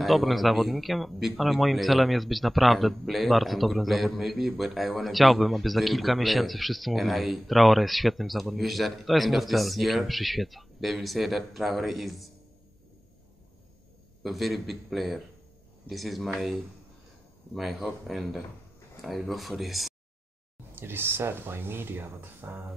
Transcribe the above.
Dobrym zawodnikiem, ale moim celem jest być naprawdę bardzo dobrym zawodnikiem. Chciałbym, aby za kilka miesięcy wszyscy mówili: Traore jest świetnym zawodnikiem. To jest mój cel, jaki mi przyświeca. They will say that Traore is a very big player. This is my hope and I will work for this. It is said by media that fans